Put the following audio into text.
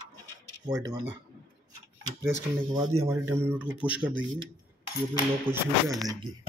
White वाला। Press करने के बाद ही हमारी ड्रम यूनिट को पुश कर देंगे, ये अपनी लॉक पोजीशन पे आ जाएगी।